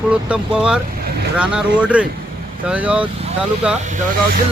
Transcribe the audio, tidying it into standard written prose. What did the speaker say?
उत्तम पवार, राहणार वडरे, तळेगाव तालुका, जळगाव जिल्हा.